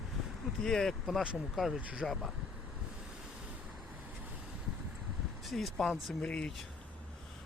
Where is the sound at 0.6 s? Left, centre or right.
Centre.